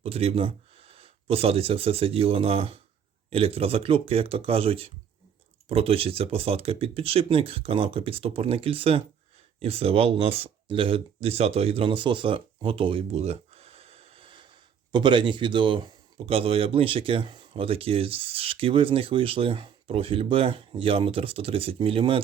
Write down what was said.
Потрібна. Посадиться все це діло на електрозакльопки, як то кажуть. Проточиться посадка під підшипник, канавка під стопорне кільце. І все, вал у нас для 10-го гідронасоса готовий буде. В попередніх відео показував я блинчики. Отакі шківи з них вийшли. Профіль Б, діаметр 130 мм.